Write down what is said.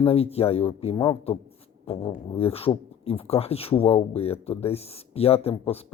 Навіть я його піймав, то якщо б і вкачував би, то десь з п'ятим по.